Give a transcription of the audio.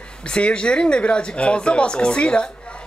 Seyircilerin de birazcık fazla baskısıyla.